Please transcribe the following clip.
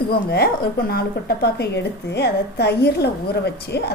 ஒரு 4 கொட்டைப்பாக்கை எடுத்து அதை தயிரில் ஊற வச்சு.